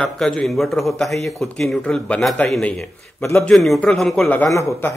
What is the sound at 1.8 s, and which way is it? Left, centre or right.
A man's voice, centre.